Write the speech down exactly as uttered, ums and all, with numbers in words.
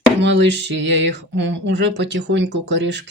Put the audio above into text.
Малыши, я їх, о, уже потихоньку корішки.